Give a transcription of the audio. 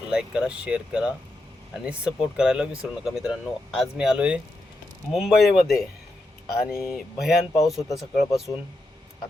Like करा, share करा आणि सपोर्ट करायला विसरू नका. मित्रांनो, आज मी आलो आहे मुंबईमध्ये आणि भयान पाऊस होता सकाळपासून.